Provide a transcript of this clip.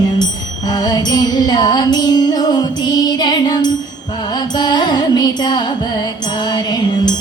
അതെല്ലാം ഇന്നു തീരണം പാപമിതാപ കാരണം.